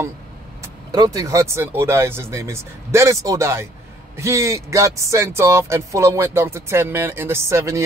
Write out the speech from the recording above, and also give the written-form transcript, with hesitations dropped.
I don't think Hudson Odoi is his name, is Dennis Odoi. He got sent off and Fulham went down to 10 men in the 70th.